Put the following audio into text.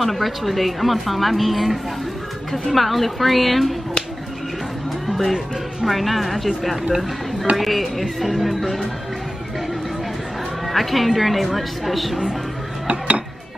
On a virtual date. I'm on the phone with my man, cause he my only friend. But right now I just got the bread and cinnamon butter. I came during a lunch special.